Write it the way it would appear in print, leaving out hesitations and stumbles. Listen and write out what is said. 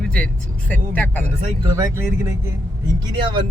വിചാരിച്ചു സെറ്റ് ആക്കാം. സൈക്കിൾ ബാക്കിലിരിക്കണൊക്കെ എനിക്കിനി അവൻ.